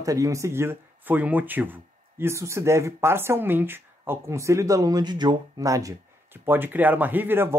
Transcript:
Matariam em seguida foi um motivo. Isso se deve parcialmente ao conselho da aluna de Joe, Nadia, que pode criar uma reviravolta.